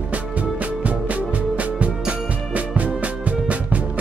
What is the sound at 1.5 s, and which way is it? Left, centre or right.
Music, right.